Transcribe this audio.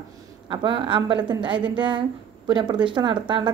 അപ്പോൾ അമ്പലത്തിന്റെ ഇതിന്റെ പുനഃപ്രതിഷ്ഠ നടത്താനുള്ള